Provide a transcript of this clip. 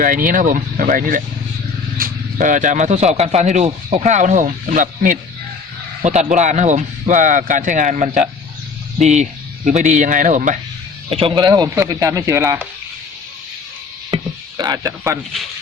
ใบนี้นะครับผมใบนี้แหละ จะมาทดสอบการฟันให้ดูคร่าวๆนะครับผมสำหรับมีด หัวตัดโบราณนะครับผมว่าการใช้งานมันจะ ดีหรือไม่ดียังไงนะครับผมไปชมกันเลยครับผมเพื่อเป็นการไม่เสียเวลา ก็อาจจะฟัน